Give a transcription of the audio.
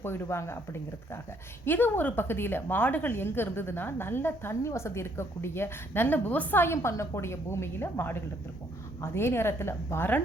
போயிடுவாங்க அப்படிங்கிறதுக்காக. இது ஒரு பகுதியில் மாடுகள் எங்கே இருந்ததுன்னா நல்ல தண்ணி வசதி இருக்கக்கூடிய, நல்ல விவசாயம் பண்ணக்கூடிய பூமியில் மாடுகள் இருந்திருக்கும். அதே நேரத்தில் வறண்ட